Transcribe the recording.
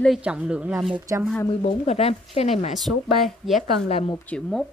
Ly, trọng lượng là 124 g. Cây này mã số 3, giá cần là 1,1 triệu.